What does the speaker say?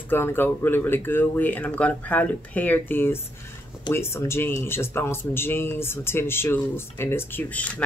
Gonna go really, really good with, and I'm gonna probably pair this with some jeans. Just throw on some jeans, some tennis shoes, and this cute